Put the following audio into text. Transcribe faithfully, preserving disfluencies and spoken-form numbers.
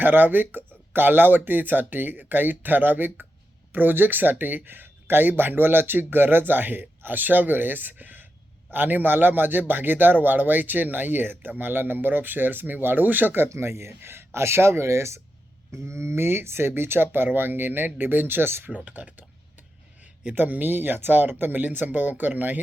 ठराविक कालावधीसाठी, काही ठराविक प्रोजेक्टसाठी काही भांडवलाची गरज आहे, अशा वेळेस आणि मला माझे भागीदार वाढवायचे नाही आहेत, मला number of shares मी वाढवू शकत नाही आहे, अशा वेळेस मी सेबीच्या परवानगीने डिबेंचर्स फ्लोट करतो. इथं मी याचा अर्थ मिलिंद संपगावकर नाही.